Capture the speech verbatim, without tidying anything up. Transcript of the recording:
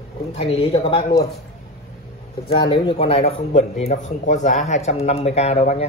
Cũng thanh lý cho các bác luôn. Thực ra nếu như con này nó không bẩn thì nó không có giá hai trăm năm mươi k đâu bác nhé.